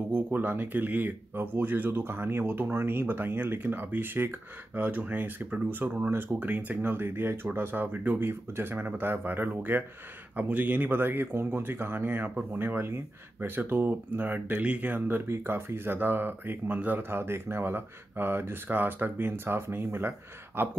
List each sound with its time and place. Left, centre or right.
0.1 s speech: right